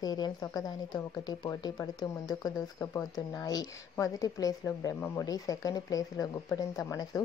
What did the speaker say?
Serials ఒకదానితో ఒకటి పోటీ పడుతూ ముందుకు దూసుకుపోతున్నాయి. మొదటి ప్లేస్లో బ్రహ్మముడి, సెకండ్ ప్లేస్లో గుప్పెడంత మనసు.